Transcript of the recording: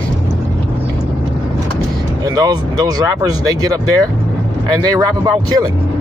And those rappers, they get up there and they rap about killing.